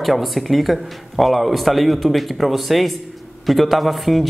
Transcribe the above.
Aqui, ó, você clica, ó lá, eu instalei o YouTube aqui pra vocês, porque eu tava afim